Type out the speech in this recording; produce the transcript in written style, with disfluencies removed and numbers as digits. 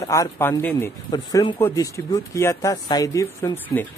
Are Pandey ने और film को डिस्ट्रीब्यूट किया था साईदीप फिल्म्स ने।